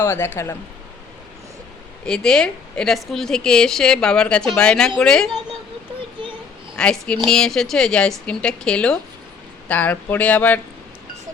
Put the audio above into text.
খাওয়া দেখালাম। এরা স্কুল থেকে এসে বাবার কাছে বায়না করে আইসক্রিম নিয়ে এসেছে, যে আইসক্রিমটা খেলো, তারপরে আবার।